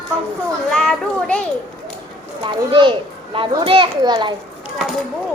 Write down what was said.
กล่องสุ่มลาดูเด้ ลาดูเดลาดูเดคืออะไร ลาบูบู